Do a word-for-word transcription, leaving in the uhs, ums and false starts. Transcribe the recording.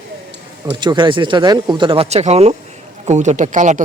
ওর চোখের আইসেন্সটা দেখেন, কবুতরটা বাচ্চা খাওয়ানো, কবুতরটা কালারটা।